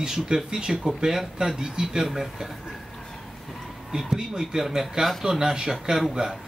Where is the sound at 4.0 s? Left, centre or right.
Centre.